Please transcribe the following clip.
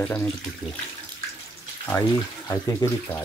Exatamente porque aí tem que evitar.